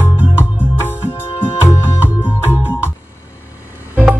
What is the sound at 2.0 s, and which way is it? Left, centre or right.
Music, right.